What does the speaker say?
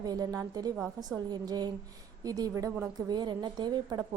வேலன் நான் தெளிவாக சொல்கின்றேன். இதைவிட உனக்கு வேறென்ன தேவைப்பட?